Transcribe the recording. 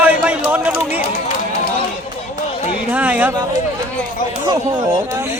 ไม่ล้นครับลูกนี้ ตีได้ครับ โอ้โห